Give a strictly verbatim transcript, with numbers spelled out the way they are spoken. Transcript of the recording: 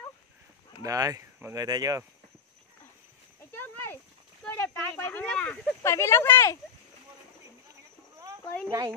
Đây, mọi người thấy chưa? Quay vlog. Quay vlog đây.